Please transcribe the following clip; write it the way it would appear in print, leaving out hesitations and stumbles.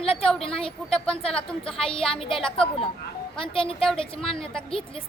म्हणलं तेवढे नाही, कुठं पण चला, तुमचं हाई आम्ही द्यायला कबुला, पण त्यांनी तेवढ्याची मान्यता घेतलीच.